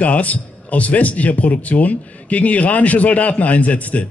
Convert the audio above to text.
Gas aus westlicher Produktion gegen iranische Soldaten einsetzte.